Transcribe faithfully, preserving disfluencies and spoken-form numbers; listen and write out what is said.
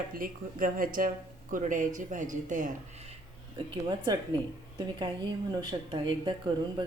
आपली गव्हाच्या कुरड्याची भाजी तयार किंवा चटणी, तुम्ही काहीही म्हणू शकता. एकदा करून बघा.